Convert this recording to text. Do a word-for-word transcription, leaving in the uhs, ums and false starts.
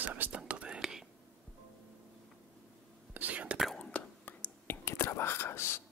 Sabes tanto de él? Siguiente pregunta. ¿En qué trabajas?